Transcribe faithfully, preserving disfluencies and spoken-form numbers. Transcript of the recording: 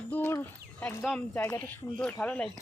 দূর একদম জায়গাটা সুন্দর, ভালো লাগছে।